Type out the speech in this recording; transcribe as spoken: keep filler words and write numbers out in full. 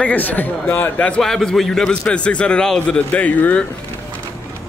Nah, that's what happens when you never spend six hundred dollars in a day, you heard?